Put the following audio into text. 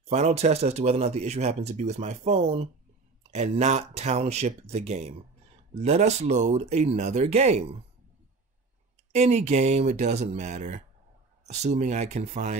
Final test as to whether or not the issue happens to be with my phone and not Township the game. Let us load another game. Any game, it doesn't matter. Assuming I can find.